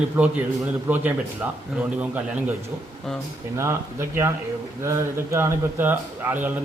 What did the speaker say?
Lip lock ചെയ്തു. ഇവന് lip lock ചെയ്യാൻ പറ്റില്ല. അതുകൊണ്ട് ഇവൻ കല്യാണം കഴിച്ചു. പിന്നെ ഇതൊക്കെയാണ് ഇപ്പോഴത്തെ ആളുകളുടെ.